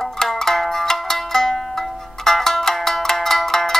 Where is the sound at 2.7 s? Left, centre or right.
Centre.